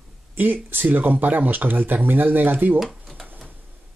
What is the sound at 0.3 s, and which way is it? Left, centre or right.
Speech, right.